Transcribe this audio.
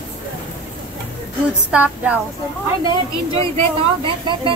Good stuff daw. Hi, Beth. Enjoy, Beth. Oh, Beth, Beth, Beth.